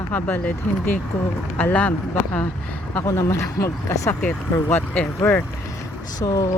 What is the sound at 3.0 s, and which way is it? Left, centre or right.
Speech, left.